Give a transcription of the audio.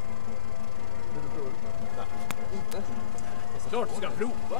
Vill du prova? Nej. Inte? Klart du ska prova!